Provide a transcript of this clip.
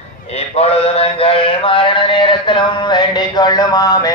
இப்பொழுதும் எங்கள் மரண நேரத்திலும் வேண்டிக் கொள்ளும். ஆமென்.